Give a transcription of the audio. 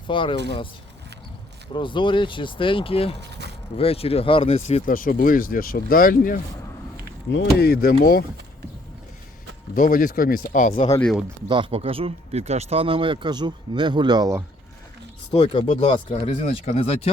Фари у нас прозорі, чистенькі. Ввечері гарне світло, що ближнє, що дальнє. Ну і йдемо до водійського місця. А, взагалі, от дах покажу. Під каштанами, я кажу, не гуляла. Стойка, будь ласка, резиночка не затягнута.